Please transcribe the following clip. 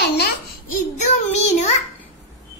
ಎಣ್ಣೆ, ಇದು ಮೀನು.